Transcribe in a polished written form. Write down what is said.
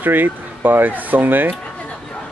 Street by Songnei.